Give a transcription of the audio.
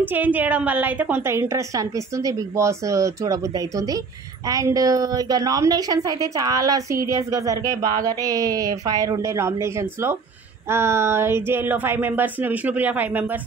Change చేయడం వల్ల అయితే కొంత ఇంట్రెస్ట్ అనిపిస్తుంది, బిగ్ బాస్ చూడబుద్ధి అవుతుంది. అండ్ ఇక నామినేషన్స్ అయితే చాలా సీరియస్గా జరిగాయి, బాగానే ఫైర్ ఉండే నామినేషన్స్లో. జైల్లో 5 మెంబర్స్ని, విష్ణుప్రియ 5 మెంబర్స్.